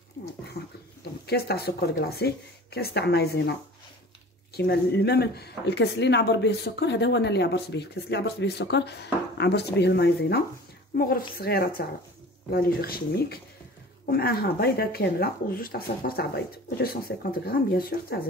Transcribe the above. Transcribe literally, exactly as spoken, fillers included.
Donc كاس تاع سكر glacé، كاس تاع مايزينا، كيما ال même الكاس اللي نعبر به السكر هذا هو أنا اللي عبرت به، الكاس اللي عبرت به السكر عبرت به المايزينا، مغرف صغيرة تاع la levure chimique، ومعاها بيضة كاملة وزوج تاع صفار تاع بيض و مئتين وخمسين غرام bien sûr تاع.